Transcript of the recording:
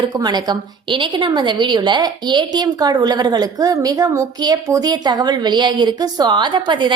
வணக்கம். இன்னைக்கு நம்ம இந்த வீடியோல ஏடிஎம் கார்டு உள்ளவர்களுக்கு மிக முக்கிய புதிய தகவல் வெளியாகி இருக்கு. ஸோ அதை பத்தி தான்.